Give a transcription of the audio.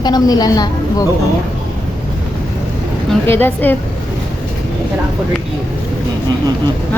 Kanom nila na buko. Oo. Okay, that's it. Kailangan ko review.